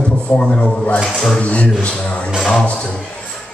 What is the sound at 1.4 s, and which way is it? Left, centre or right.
Speech, left.